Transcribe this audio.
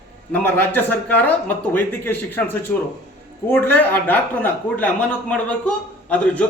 ನಮ್ಮ ರಾಜ್ಯ ಸರ್ಕಾರ ಮತ್ತು ವೈದ್ಯಕೀಯ ಶಿಕ್ಷಣ ಸಚಿವರು ಕೂಡಲೇ ಆ ಡಾಕ್ಟ್ರನ್ನ ಕೂಡಲೇ ಅಮಾನತು ಮಾಡಬೇಕು. ಅದ್ರ ಜೊತೆ.